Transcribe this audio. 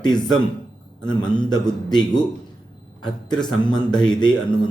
Autism ಅಂದರೆ ಮಂದಬುದ್ಧಿಗೂ ಹತ್ತಿರ ಸಂಬಂಧ ಇದೆ.